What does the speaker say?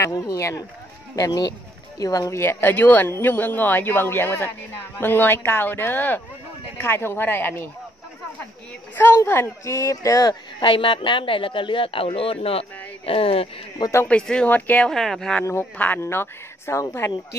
ໂຮງຮຽນແບບນີ້ ຢູ່ວັງວຽງ ຢູ່ເມືອງງອຍ ຢູ່ວັງວຽງວ່າຊັ້ນ ເມືອງງອຍເກົ່າເດີ. ຂາຍຖົງເທົ່າໃດອັນນີ້? 2,000 ກີບ 2,000 ກີບເດີ. ໃຜມັກນ້ຳໃດແລ້ວກໍເລືອກເອົາໂລດເນາະ. ບໍ່ຕ້ອງໄປຊື້ຮອດແກ້ວ 5,000 6,000 ເນາະ 2,000 ກ